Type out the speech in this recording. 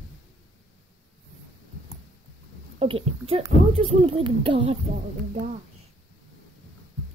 Okay, I just want to play the Godfather, gosh.